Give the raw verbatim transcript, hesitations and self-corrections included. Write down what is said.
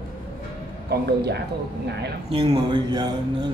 Còn đồ giả tôi cũng ngại lắm. Nhưng mà bây giờ nó.